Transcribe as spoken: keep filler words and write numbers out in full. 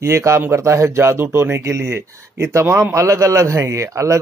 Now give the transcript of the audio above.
ये काम करता है जादू टोने के लिए। ये तमाम अलग अलग हैं, ये अलग।